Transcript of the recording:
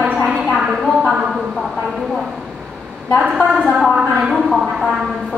ใช้ในการบริโภคการลงทุนต่อไปด้วย แล้วก็จะสะท้อนมาในรูปของอัตราเงินเฟ้อ